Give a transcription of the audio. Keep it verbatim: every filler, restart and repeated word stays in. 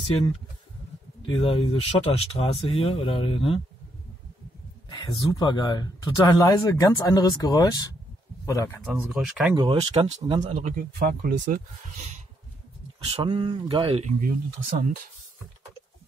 Bisschen dieser, diese Schotterstraße hier, oder, ne? Super geil. Total leise, ganz anderes Geräusch. Oder ganz anderes Geräusch, kein Geräusch, ganz, ganz andere Fahrkulisse. Schon geil irgendwie und interessant.